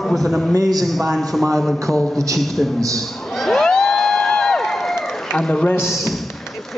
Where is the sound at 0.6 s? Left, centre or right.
Right.